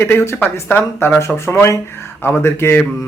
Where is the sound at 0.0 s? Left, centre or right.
Left.